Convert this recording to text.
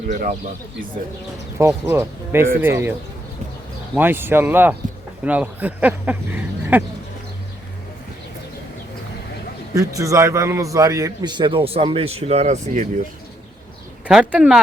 Ver abla bizde. Toklu. Besi Evet veriyor. Maşallah. Şuna bak. 300 hayvanımız var, 70 ile 95 kilo arası geliyor. Tarttın mı?